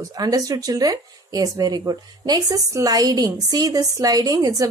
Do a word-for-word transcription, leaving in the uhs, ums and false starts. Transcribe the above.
Understood, children? Yes, very good. Next is sliding. See this sliding? It's a